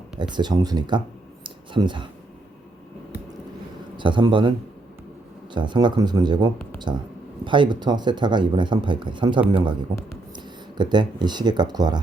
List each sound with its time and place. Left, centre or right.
0.2 s speech: centre
1.5 s a sound: right
3.9 s a man's voice: right
5.5 s speech: centre